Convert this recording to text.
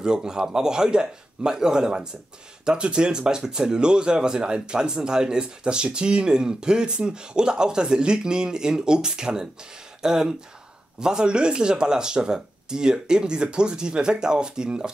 Wirkung haben, aber heute mal irrelevant sind. Dazu zählen zum Beispiel Zellulose, was in allen Pflanzen enthalten ist, das Chitin in Pilzen oder auch das Lignin in Obstkernen. Wasserlösliche Ballaststoffe, die eben diese positiven Effekte auf die